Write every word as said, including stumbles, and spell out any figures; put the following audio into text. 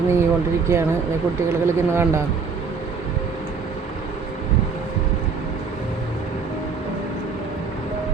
നീങ്ങിക്കൊണ്ടിരിക്കുകയാണ്. കുട്ടികൾ കളിക്കുന്നത് കണ്ടോ?